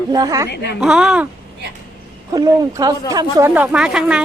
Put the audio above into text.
เหรอคะอ๋อ คุณลุงเขาทำสวนดอกไม้ข้างใน